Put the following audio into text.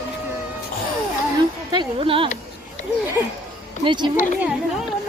Thấy của nó. Nws tsis muaj nyiaj.